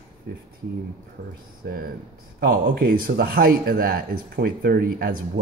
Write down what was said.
15%. Oh, okay, so the height of that is 0.30 as well.